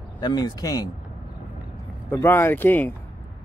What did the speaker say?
That means king. LeBron the king.